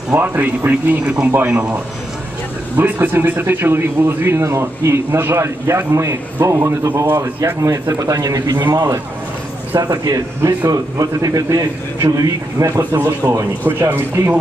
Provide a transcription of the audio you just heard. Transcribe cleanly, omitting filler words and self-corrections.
Ватри і поліклініки Комбайнового. Близько 70 чоловік було звільнено і, на жаль, як ми довго не добивались, як ми це питання не піднімали, все-таки близько 25 чоловік не працевлаштовані. Хоча міський голова